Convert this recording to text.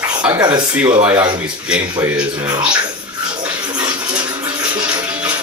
I gotta see what Light Yagami's gameplay is, man.